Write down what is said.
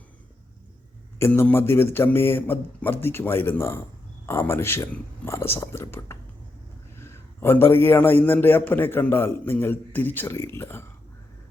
എന്നും മദ്യപിച്ച അമ്മയെ മർദ്ദിക്കുമായിരുന്ന ആ മനുഷ്യൻ മാനസാന്തരപ്പെട്ടു. അവൻ പറയുകയാണ്, ഇന്നെന്റെ അപ്പനെ കണ്ടാൽ നിങ്ങൾ തിരിച്ചറിയില്ല.